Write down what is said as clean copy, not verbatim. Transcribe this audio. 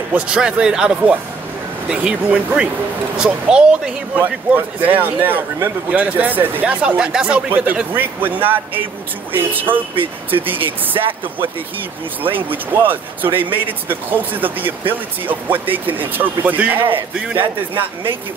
Was translated out of what? The Hebrew and Greek. So all the Hebrew and Greek words is in here. Now, remember what you just said. The That's how we get the Greek were not able to interpret to the exact of what the Hebrew's language was. So they made it to the closest of the ability of what they can interpret. But do you know? That does not make it